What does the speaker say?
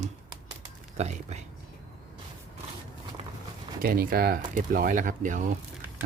ใส่ไป แค่นี้ก็เรียบร้อยแล้วครับ เดี๋ยว